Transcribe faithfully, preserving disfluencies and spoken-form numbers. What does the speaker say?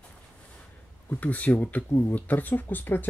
Купил себе вот такую вот торцовку с протяжкой.